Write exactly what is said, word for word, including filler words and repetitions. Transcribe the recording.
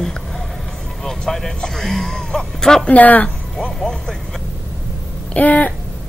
Little tight end screen. Forkner. What won't they Yeah.